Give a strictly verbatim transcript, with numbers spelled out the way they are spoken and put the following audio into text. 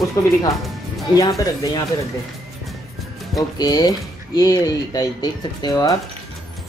उसको भी दिखा, यहाँ पे रख दे, यहाँ पे रख दे। ओके, ये गाइस देख सकते हो आप।